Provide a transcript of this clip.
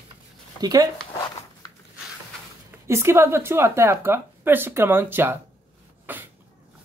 ठीक है, इसके बाद बच्चों आता है आपका प्रश्न क्रमांक 4।